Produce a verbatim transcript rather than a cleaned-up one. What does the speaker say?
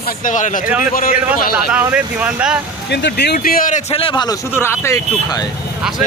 থাকতে পারে না, ছুটির পরে একটু ভালো লাগে। দাদা আমাদের ধীমানদা। কিন্তু ডিউটি আরে ছেলে ভালো, শুধু রাতে একটু খায়। আসলে।